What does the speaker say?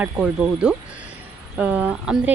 ಮಾಡ್ಕೊಳ್ಬಹುದು. ಅಂದರೆ.